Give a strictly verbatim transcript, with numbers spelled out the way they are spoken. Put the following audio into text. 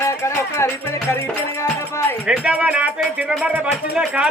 ఒక్క అరిగిపోయిన కరిగిపోయిన కాకపాయ్. పెద్దవా నా పేరు తిర్రమర్ర బచ్చిలో.